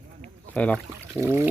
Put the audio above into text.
ใช่หรอโอ้